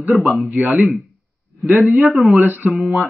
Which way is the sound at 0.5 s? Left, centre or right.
Right.